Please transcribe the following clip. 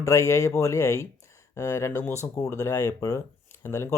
Dry ആയ പോലെയായി. 2-3 ദിവസം കൂടുതലായപ്പോൾ എന്തായാലും.